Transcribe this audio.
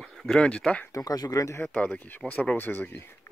Grande, tá? Tem um caju grande retado aqui. Deixa eu mostrar pra vocês aqui.